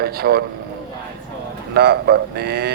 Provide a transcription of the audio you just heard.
ชน ณ บัดนี้